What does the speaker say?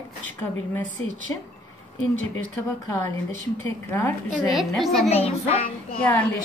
Çıkabilmesi için ince bir tabak halinde şimdi tekrar üzerine pamuğumuzu yerleştiriyoruz.